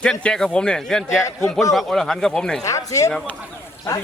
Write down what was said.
เส้นแจ๊ครับผมเนี่ยเส้นแจ๊คุมพ้นพระอรหันต์ครับผมเนี่ยครับ